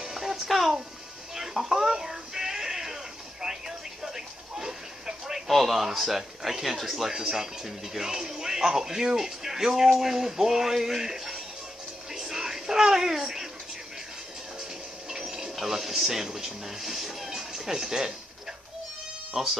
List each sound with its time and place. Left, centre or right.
0.1 s music: centre
0.5 s speech: centre
1.3 s music: centre
5.5 s speech: centre
7.1 s speech: centre
12.1 s a sound: centre
15.0 s a sound: centre
15.5 s speech: centre
17.3 s music: centre
17.6 s speech: centre
19.4 s speech: centre